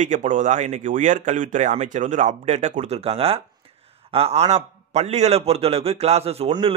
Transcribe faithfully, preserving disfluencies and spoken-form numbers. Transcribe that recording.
நீட்டிக்கப்படுவதாக இன்னைக்கு உயர்கல்வித்துறை அமைச்சர் வந்து ஒரு அப்டேட்டை கொடுத்துருக்காங்க. ஆனால் பள்ளிகளை பொறுத்தளவுக்கு கிளாஸஸ் ஒன்றுல.